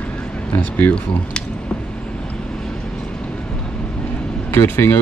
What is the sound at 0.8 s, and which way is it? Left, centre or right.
Speech, left.